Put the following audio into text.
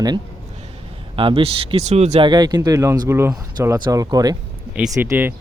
বেশ কিছু জায়গায় কিন্তু এই লঞ্চগুলো চলাচল করে। এই সাইডে।